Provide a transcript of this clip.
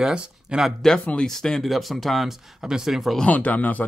And I definitely stand it up sometimes. I've been sitting for a long time now, so I